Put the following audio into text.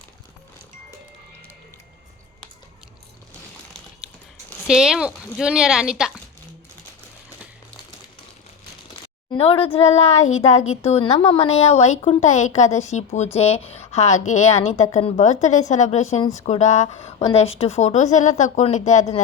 Same junior Anita. ನೋಡಿದ್ರಲ್ಲ, ಇದಾಗಿತ್ತು ನಮ್ಮ ಮನೆಯ ವೈಕುಂಠ ಏಕಾದಶಿ ಪೂಜೆ. ಹಾಗೆ ಅನಿತಕ್ಕನ ಬರ್ತ್ಡೇ ಸೆಲೆಬ್ರೇಷನ್ಸ್ ಕೂಡ. ಒಂದಷ್ಟು ಫೋಟೋಸ್ ಎಲ್ಲ ತಕ್ಕೊಂಡಿದ್ದೆ, ಅದನ್ನೆಲ್ಲ.